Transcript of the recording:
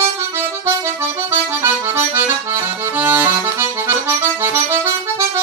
(no speech)